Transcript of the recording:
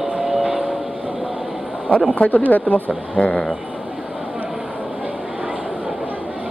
あ、でも買い取りがやってますかね。